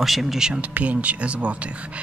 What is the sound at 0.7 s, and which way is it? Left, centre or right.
Speech, right.